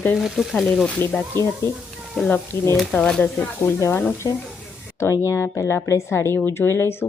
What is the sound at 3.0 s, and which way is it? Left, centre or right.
Speech, centre.